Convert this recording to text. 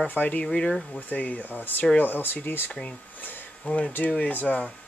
RFID reader with a serial LCD screen. What I'm going to do is